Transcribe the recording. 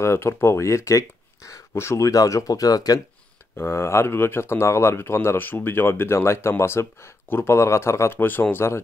Торпогу эркек. Ушул уй дагы жок болуп жатат экен. Ар бир көрүп жаткан агалар, бир туугандар, ушул видеого бирден лайктан басып, группаларга таркатып койсоңуздар.